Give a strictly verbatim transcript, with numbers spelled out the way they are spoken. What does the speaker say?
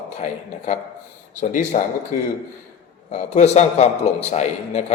ภัยนะครับ ส่วนที่ สาม ก็คือ เพื่อสร้างความโปร่งใสนะครับ